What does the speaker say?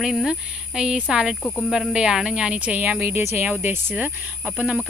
ഇന്ന് ഈ സാലഡ് കുക്കുംബറിന്റെയാണ് ഞാൻ ഈ വീഡിയോ ചെയ്യാൻ ഉദ്ദേശിച്ചത്. അപ്പം നമുക്ക്